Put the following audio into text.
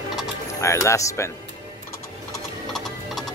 All right, last spin.